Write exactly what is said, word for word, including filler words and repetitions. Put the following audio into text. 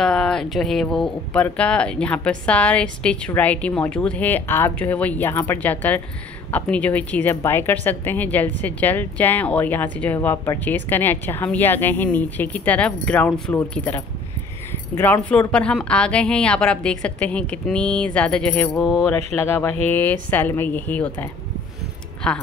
जो है वो ऊपर का, यहाँ पर सारे स्टिच वैरायटी मौजूद है। आप जो है वो यहाँ पर जाकर अपनी जो है चीज़ें बाय कर सकते हैं। जल्द से जल्द जाएं और यहाँ से जो है वो आप परचेज़ करें। अच्छा, हम ये आ गए हैं नीचे की तरफ, ग्राउंड फ्लोर की तरफ। ग्राउंड फ्लोर पर हम आ गए हैं। यहाँ पर आप देख सकते हैं कितनी ज़्यादा जो है वो रश लगा हुआ है। सेल में यही होता है। हाँ।